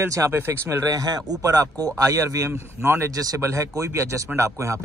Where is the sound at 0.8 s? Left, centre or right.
Right.